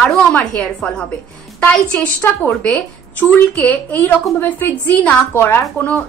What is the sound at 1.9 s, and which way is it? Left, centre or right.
Speech, left.